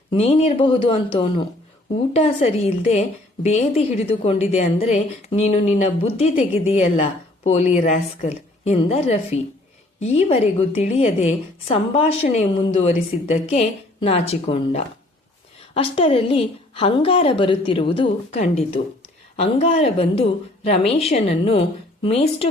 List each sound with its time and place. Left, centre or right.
0.1 s a woman's voice: left